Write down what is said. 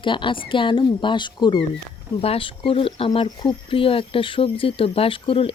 আজকে আনুম বাঁশকুড়ুল। বাঁশকুড়ুল আমার খুব প্রিয় একটা সবজি। তো বাঁশকুড়ুল।